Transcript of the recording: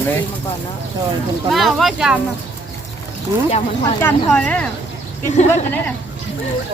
มาก่อนเนาะ ช่วยเพิ่นก่อนเนาะ มาว่าจาม จำมัน จามถอยแล้วกินเบิดกันได้น่ะ.